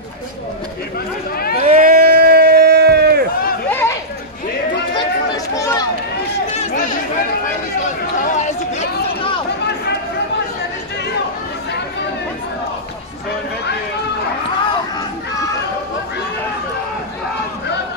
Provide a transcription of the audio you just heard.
Hey! Hey! Du drückst mich wohl! Ich stöße! Also geht's doch noch! Sie sollen weggehen.